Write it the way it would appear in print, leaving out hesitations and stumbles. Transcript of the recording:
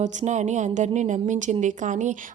జ్యోత్స్న అని అందరినీ నమ్మించింది. కానీ.